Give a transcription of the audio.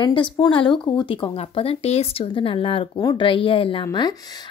2 spoon அளவுக்கு ஊற்றிக்கோங்க. அப்போ தான் டேஸ்ட் வந்து நல்லாயிருக்கும், ட்ரையாக இல்லாமல்.